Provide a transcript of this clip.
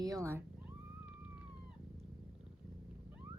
Uyuyorlar.